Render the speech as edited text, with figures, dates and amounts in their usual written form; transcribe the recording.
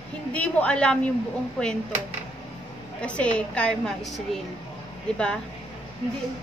Hindi mo alam yung buong kwento. Kasi karma is real. 'Di ba? Hindi.